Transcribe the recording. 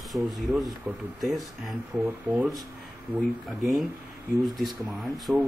So zeros is equal to this, and for poles we again use this command. So